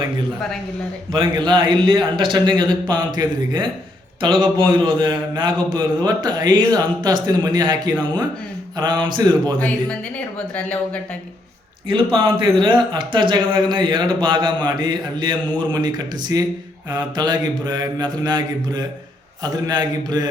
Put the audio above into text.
ಬರಂಗಿಲ್ಲ. ಬರಂಗಿಲ್ಲ ರೀ. ಬರಂಗಿಲ್ಲ. ಇಲ್ಲಿ ಅಂಡರ್ಸ್ಟ್ಯಾಂಡಿಂಗ್ ಎದಕ್ಕಪ್ಪ ಅಂತ ಹೇಳಿದ್ರೆ, ಈಗ ತಳಗೊಬ್ಬ ಇರೋದು, ಮ್ಯಾಗೊಬ್ಬ ಇರೋದು, ಒಟ್ಟು ಐದು ಅಂತಸ್ತಿನ ಮನೆ ಹಾಕಿ ನಾವು ಆರಾಮ್ಸೆ ಇರ್ಬೋದು ಅಲ್ಲಿ. ಐದ್ ಮಂದಿನೇ ಇರ್ಬೋದ್ರಿ ಅಲ್ಲೇ ಒಗ್ಗಟ್ಟಾಗಿ. ಇಲ್ಲಪ್ಪ ಅಂತ ಹೇಳಿದ್ರೆ ಅಷ್ಟ ಜಾಗದಾಗನ ಎರಡು ಭಾಗ ಮಾಡಿ ಅಲ್ಲೇ ಮೂರು ಮನೆ ಕಟ್ಟಿಸಿ, ತಳಗಿಬ್ರು, ಅದ್ರ ಮ್ಯಾಗಿಬ್ರು, ಅದ್ರ ಮ್ಯಾಗಿಬ್ರು.